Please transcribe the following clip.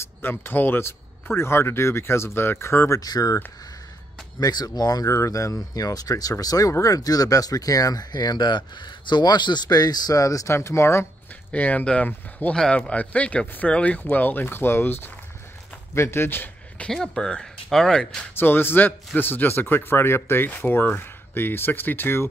I'm told it's pretty hard to do because of the curvature makes it longer than, you know, straight surface. So anyway, we're going to do the best we can. And so watch this space this time tomorrow. And we'll have, I think, a fairly well enclosed vintage camper. All right, so this is it. This is just a quick Friday update for the 62